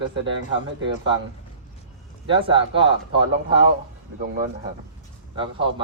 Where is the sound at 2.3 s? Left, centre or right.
Centre.